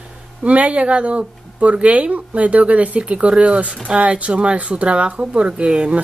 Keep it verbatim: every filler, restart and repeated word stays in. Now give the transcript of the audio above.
Me ha llegado por Game. Me tengo que decir que Correos ha hecho mal su trabajo porque no.